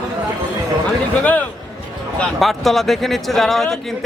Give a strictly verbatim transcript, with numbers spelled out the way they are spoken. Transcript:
বাটতলা দেখে নিচ্ছে যারা হয়তো কিনতে।